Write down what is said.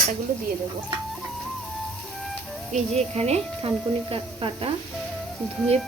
পাতাগুলো দিয়ে দেবো। এই যে এখানে থানকুনি পাতা ধুয়ে।